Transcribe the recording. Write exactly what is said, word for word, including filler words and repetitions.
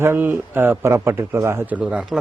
அஹ், பெறப்பட்டிருக்கிறதாக சொல்கிறார்கள்.